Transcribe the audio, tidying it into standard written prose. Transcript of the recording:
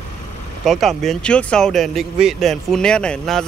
Có cảm biến trước sau, đèn định vị, đèn full nét này, laser.